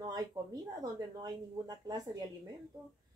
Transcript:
No hay comida, donde no hay ninguna clase de alimento.